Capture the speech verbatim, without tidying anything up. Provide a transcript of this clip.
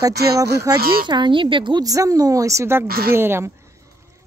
Хотела выходить, а они бегут за мной сюда к дверям.